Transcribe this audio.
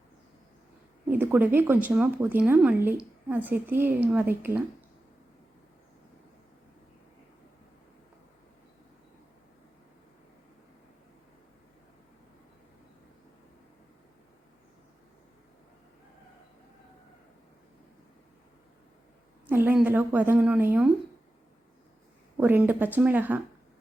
இது கூடவே கொஞ்சமாக புதினா, மல்லி அதை சேர்த்து வதக்கலாம். நல்லா இந்தளவுக்கு வதங்கினோனையும் ஒரு 2 பச்சை மிளகாய்.